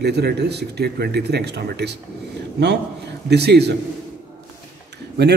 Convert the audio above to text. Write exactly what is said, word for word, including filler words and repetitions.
Laser at is sixty-eight twenty-three angstrom it is. Now this is when you